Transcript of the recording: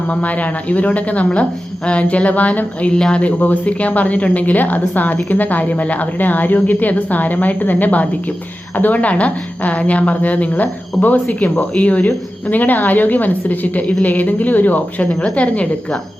അമ്മമാരാണ്. ഇവരോടൊക്കെ നമ്മൾ ജലപാനം ഇല്ലാതെ ഉപവസിക്കാൻ പറഞ്ഞിട്ടുണ്ടെങ്കിൽ അത് സാധിക്കുന്ന കാര്യമല്ല. അവരുടെ ആരോഗ്യത്തെ അത് സാരമായിട്ട് തന്നെ ബാധിക്കും. അതുകൊണ്ടാണ് ഞാൻ പറഞ്ഞത്, നിങ്ങൾ ഉപവസിക്കുമ്പോൾ ഈ ഒരു നിങ്ങളുടെ ആരോഗ്യം അനുസരിച്ചിട്ട് ഇതിലേതെങ്കിലും ഒരു ഓപ്ഷൻ നിങ്ങൾ തിരഞ്ഞെടുക്കുക.